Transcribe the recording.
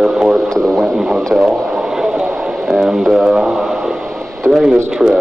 Airport to the Winton Hotel. And during this trip,